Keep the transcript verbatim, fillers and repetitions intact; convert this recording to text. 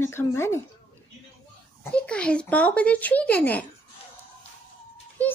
Come running. He got his ball with a treat in it. He's